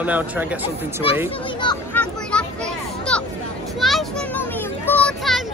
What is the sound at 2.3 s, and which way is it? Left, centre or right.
Children playing, centre.